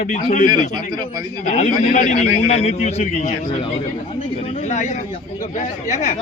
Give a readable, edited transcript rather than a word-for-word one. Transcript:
அப்படின்னு சொல்லியிருக்கீங்க. பத்திரம் பதிஞ்சு. அதுக்கு முன்னாடி நீங்க முன்னாடி நிறுத்தி வச்சிருக்கீங்க. ஏங்க.